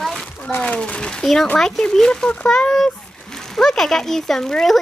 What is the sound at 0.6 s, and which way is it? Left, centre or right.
A child's voice, left.